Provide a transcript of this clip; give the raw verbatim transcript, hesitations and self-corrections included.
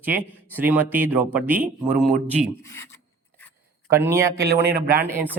છે શ્રીમતી દ્રૌપદી મુર્મુજી. કન્યા કેળવણી બ્રાન્ડ.